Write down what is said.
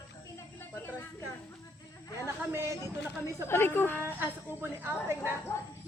Patras ka. Yan na kami, dito na kami sa bahay, sa kubo ni Alpeng na.